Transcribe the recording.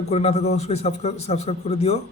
করে না থাকো অবশ্যই সাবস্ক্রাইব করে দিও।